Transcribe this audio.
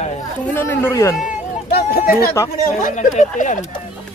Itong ina ng lure yan. Lutak. Meron lang 30 yan.